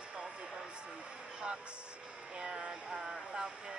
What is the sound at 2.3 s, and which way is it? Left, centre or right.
Speech, right.